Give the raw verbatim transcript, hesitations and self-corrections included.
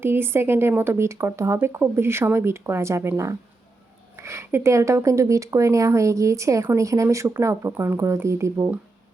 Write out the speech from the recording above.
তিরিশ সেকেন্ডের মতো বিট করতে হবে, খুব বেশি সময় বিট করা যাবে না। তেলটাও কিন্তু বিট করে নেওয়া হয়ে গিয়েছে। এখন এখানে আমি শুকনা উপকরণগুলো দিয়ে দিব।